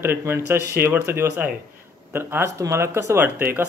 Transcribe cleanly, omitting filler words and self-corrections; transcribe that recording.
ट्रीटमेंटचा शेवटचा दिवस आहे. तर आज तुम्हाला कसं वाटतंय?